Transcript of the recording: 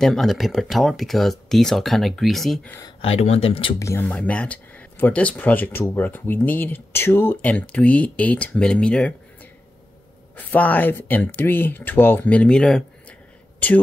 Them on the paper towel because these are kind of greasy. I don't want them to be on my mat. For this project to work, we need 2 M3 8mm, 5 M3 12mm, 2